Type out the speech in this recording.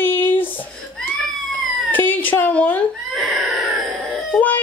Please. Can you try one? Why?